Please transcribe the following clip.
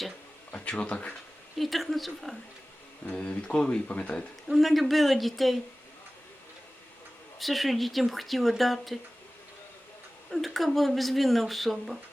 А чого так? Її так називали. Відколи ви її пам'ятаєте? Вона любила дітей. Все, що дітям хотіла дати. Ну, така була безвинна особа.